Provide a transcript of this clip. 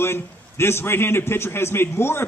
This right-handed pitcher has made more